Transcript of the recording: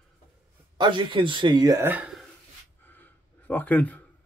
As you can see there, if I can